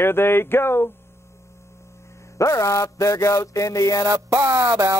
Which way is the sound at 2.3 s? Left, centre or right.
Left.